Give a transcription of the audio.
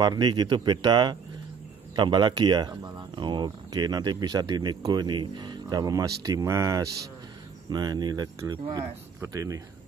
Warni gitu beda, tambah lagi ya. Tambah lagi. Oke, nanti bisa dinego ini sama Mas Dimas. Nah, ini lagi seperti ini.